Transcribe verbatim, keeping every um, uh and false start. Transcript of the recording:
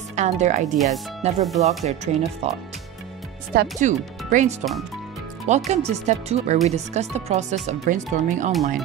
And their ideas. Never block their train of thought. Step two. Brainstorm. Welcome to step two, where we discuss the process of brainstorming online.